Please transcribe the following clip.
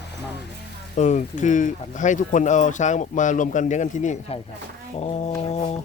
มานี่ เออคือให้ทุกคนเอาช้างมารวมกันเลี้ยงกันที่นี่ ใช่ครับ อ๋อ